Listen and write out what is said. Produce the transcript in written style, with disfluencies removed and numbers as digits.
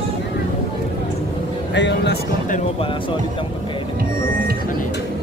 Ay, yung last content mo pala, solid ang pagka-edit mo, bro. Ano yun?